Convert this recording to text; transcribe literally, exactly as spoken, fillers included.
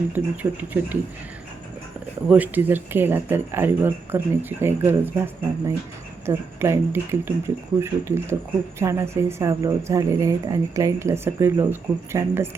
तुम्ही छोटी छोटी गोष्टी जर केला तर आरीवर्क करण्याची काही गरज भासणार नाही. तर क्लायंट देखील तुमचे खुश होतील. तर खूप छान असे हे सहा ब्लाऊज झालेले आहेत आणि क्लायंटला सगळे ब्लाऊज खूप छान बसले.